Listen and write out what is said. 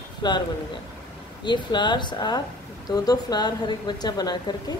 Flower बन गया। ये फ्लावर्स आप दो दो फ्लावर हर एक बच्चा बना करके।